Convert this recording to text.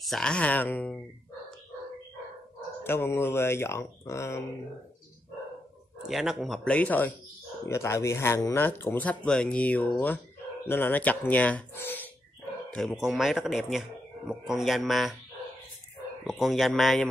Xả hàng cho mọi người về dọn. Giá nó cũng hợp lý thôi, do tại vì hàng nó cũng sắp về nhiều á, nên là nó chặt nhà. Thì một con máy rất đẹp nha, một con Yanmar, một con Yanmar nha.